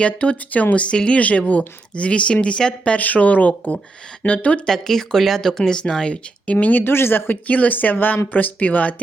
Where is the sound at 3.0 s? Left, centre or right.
Left.